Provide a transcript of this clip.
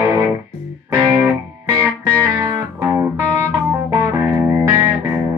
(no speech)